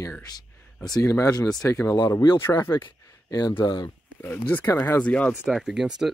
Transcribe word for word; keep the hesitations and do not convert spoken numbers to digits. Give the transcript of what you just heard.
Years. Uh, so you can imagine it's taken a lot of wheel traffic and uh, just kinda has the odds stacked against it.